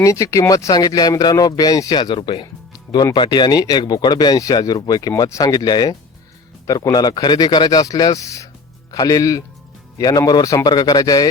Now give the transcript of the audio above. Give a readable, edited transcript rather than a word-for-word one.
दोन्हीची किंमत सांगितली आहे मित्रांनो 82,000 रुपये. दोन पाठी आणि एक बोकड, 82,000 रुपये किंमत सांगितली आहे. तर कुणाला खरेदी करायचे असल्यास खालील या नंबरवर संपर्क करायचा आहे.